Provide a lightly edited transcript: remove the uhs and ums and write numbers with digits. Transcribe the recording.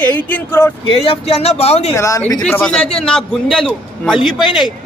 18 crores KGF అన్న బాగుంది. ఎలా అనిపించింది ప్రభాస్? ఎంట్రీ సీన్ అయితే నా గుండెలు పలిగిపోయినాయి.